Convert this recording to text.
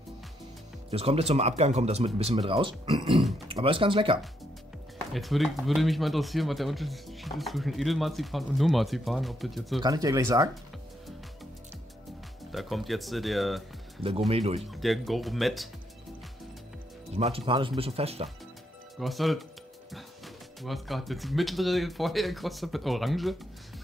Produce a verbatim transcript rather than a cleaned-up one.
Das kommt jetzt zum Abgang, kommt das mit ein bisschen mit raus. Aber ist ganz lecker. Jetzt würde, würde mich mal interessieren, was der Unterschied ist zwischen Edelmarzipan und nur Marzipan. Ob das jetzt so Kann ich dir gleich sagen? Da kommt jetzt der, Der Gourmet durch. Der Gourmet. Das Marzipan ist ein bisschen fester. Du hast doch, du hast gerade das mittlere vorher gekostet mit Orange.